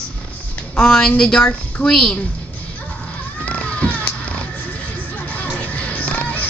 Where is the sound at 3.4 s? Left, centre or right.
Left.